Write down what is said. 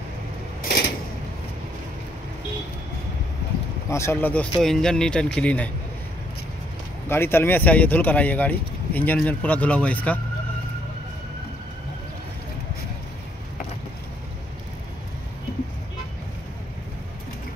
माशाल्लाह दोस्तों, engine neat and clean है। गाड़ी तलमिया से आई है, धुल कर आई है गाड़ी, इंजन पूरा धुला हुआ है इसका।